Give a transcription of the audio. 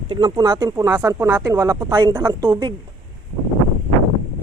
Tignan po natin, punasan po natin. Wala po tayong dalang tubig.